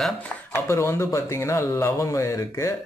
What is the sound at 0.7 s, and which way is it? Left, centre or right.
Speech, left.